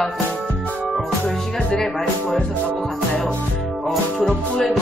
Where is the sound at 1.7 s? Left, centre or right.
Centre.